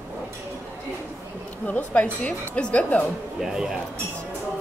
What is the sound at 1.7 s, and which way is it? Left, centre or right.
A woman's voice, centre.